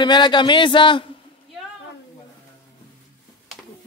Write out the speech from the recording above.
Primera camisa.